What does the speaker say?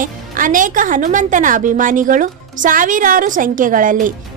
ಅನೇಕ ಹನುಮಂತನ ಅಭಿಮಾನಿಗಳು ಸಾವಿರಾರು ಸಂಖ್ಯೆಗಳಲ್ಲಿ.